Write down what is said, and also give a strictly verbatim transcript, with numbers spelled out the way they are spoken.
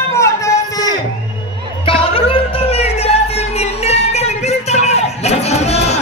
ఓటేసి కారు గుర్తు మీదేసి నిన్నే గెలిపిస్తామే.